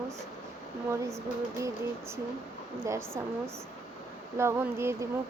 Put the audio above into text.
মরিচ গুঁড়ো দিয়ে দিচ্ছি 1.5 চামচ, লবণ দিয়ে দিব।